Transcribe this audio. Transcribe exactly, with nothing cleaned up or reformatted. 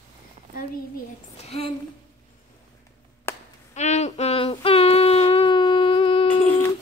Audi V X ten. Mm, mm, mm.